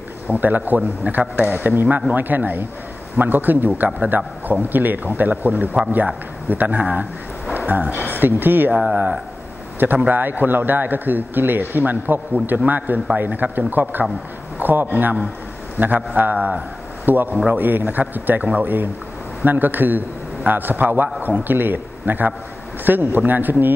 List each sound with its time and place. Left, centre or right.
0.3 s a man's voice: right
10.0 s a man's voice: right